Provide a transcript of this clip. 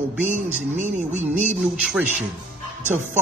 Beings, meaning we need nutrition to